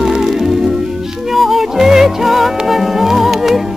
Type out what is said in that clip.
Śnią o dzieciach wesołych.